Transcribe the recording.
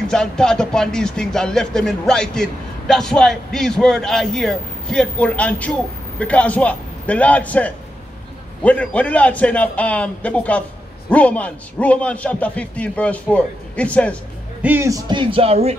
And taught upon these things and left them in writing. That's why these words are here, faithful and true. Because what? The Lord said, what the Lord said in the book of Romans, Romans chapter 15 verse 4, it says, these things are written.